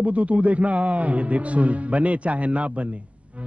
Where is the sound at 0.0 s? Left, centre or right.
Right.